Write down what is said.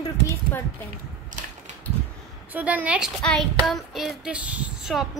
Rupees per pen. So the next item is this sharpener.